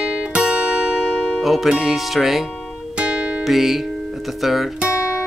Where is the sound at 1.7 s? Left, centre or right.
Centre.